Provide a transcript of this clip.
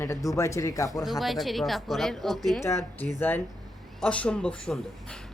এটা Dubai cherry কাপড়, হাতাটা দুবাই চেরি ক্রস করা, কাপড়ের, ওকে। প্রতিটা ডিজাইন অসম্ভব সুন্দর।